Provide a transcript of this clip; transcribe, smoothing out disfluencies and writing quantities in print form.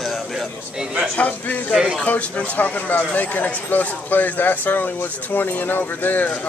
Beat up. How big the coach been talking about making explosive plays? That certainly was 20 and over there.